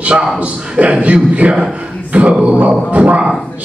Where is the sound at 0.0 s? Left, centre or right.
Right.